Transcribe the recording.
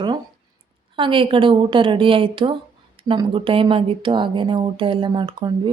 ಹಾಗೆ ಈ ಕಡೆ ಊಟ ರೆಡಿ ಆಯಿತು. ನಮಗೂ ಟೈಮ್ ಆಗಿತ್ತು, ಹಾಗೇ ಊಟ ಎಲ್ಲ ಮಾಡ್ಕೊಂಡ್ವಿ.